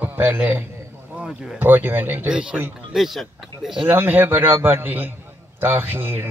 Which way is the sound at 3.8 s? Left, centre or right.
Right.